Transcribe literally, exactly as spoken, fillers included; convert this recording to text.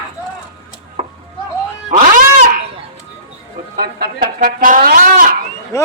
ఆ!